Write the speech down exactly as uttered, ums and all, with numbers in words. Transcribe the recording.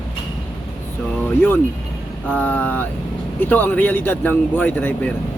So yun, Ah, ito ang realidad ng buhay driver.